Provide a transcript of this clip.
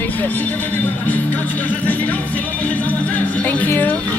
Thank you.